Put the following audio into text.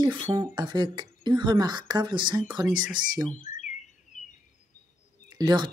Le font avec une remarquable synchronisation. Leur.